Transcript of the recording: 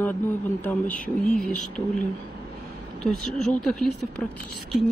Одной вон там еще иви, что ли. То есть желтых листьев практически